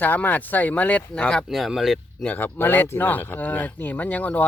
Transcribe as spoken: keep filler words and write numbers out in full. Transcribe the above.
สามารถใส่เมล็ดนะครับ เนี่ยเมล็ดเนี่ยครับ เมล็ดเนาะ ที่นั่นนะครับ เออ เนี่ย นี่มันยังอ่อน